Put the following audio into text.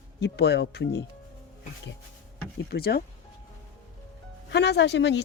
이뻐요, 분이. 이렇게 이쁘죠? 하나 사시면.